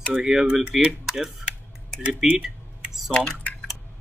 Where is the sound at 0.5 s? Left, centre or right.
Centre.